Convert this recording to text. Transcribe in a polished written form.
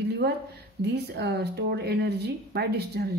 Deliver this stored energy by discharging.